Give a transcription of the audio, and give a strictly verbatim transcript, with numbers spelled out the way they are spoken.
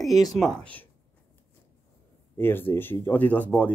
Egész más érzés így Adidasba.